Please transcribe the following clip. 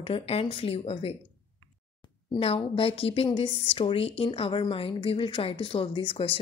And flew away. Now, by keeping this story in our mind, we will try to solve these questions.